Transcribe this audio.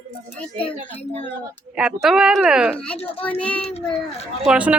এত ভালো। পড়াশোনা।